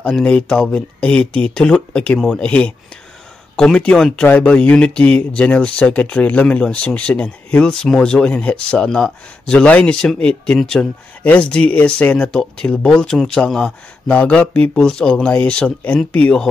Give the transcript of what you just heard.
Anei tawin a hi ti thulut akimon a hi. Committee on Tribal Unity General Secretary Lamilon Singh in Hills Mojo in het sa na July nisim 18 chun SDSA na to thilbol chungchanga Naga People's Organization NPO.